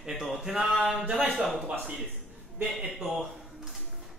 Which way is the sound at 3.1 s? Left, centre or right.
Centre.